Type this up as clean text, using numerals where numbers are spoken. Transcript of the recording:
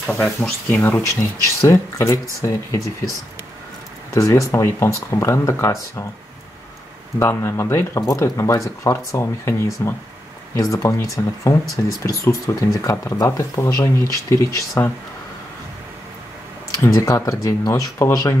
Представляет мужские наручные часы коллекции Edifice от известного японского бренда Casio. Данная модель работает на базе кварцевого механизма. Из дополнительных функций здесь присутствует индикатор даты в положении 4 часа, индикатор день-ночь в положении.